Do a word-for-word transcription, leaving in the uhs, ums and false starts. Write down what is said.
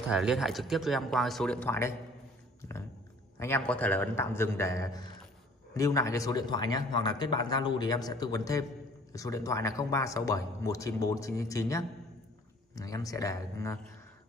Thể liên hệ trực tiếp cho em qua cái số điện thoại đây. Đấy. Anh em có thể là ấn tạm dừng để lưu lại cái số điện thoại nhé, hoặc là kết bạn Zalo thì em sẽ tư vấn thêm. Cái số điện thoại là không ba sáu bảy một chín bốn chín chín chín nhé. Đấy, em sẽ để.